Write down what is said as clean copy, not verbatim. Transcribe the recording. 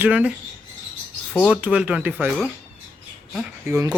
చూడండి, 4/12/25. ఇగో ఇంకో.